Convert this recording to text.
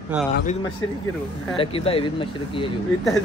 हाँ, विद मशरकी रू। डकी भाई विद मशरकी है जो।